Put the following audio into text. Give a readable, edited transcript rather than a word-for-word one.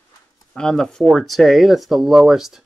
on the Forte. That's the lowest.